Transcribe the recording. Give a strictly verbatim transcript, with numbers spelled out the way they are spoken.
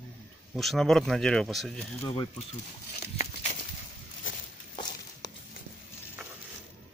Лучше наоборот на дерево посади. Ну давай посадку.